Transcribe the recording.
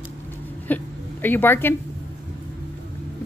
Are you barking?